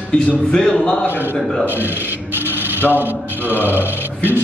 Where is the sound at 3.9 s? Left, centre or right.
Left.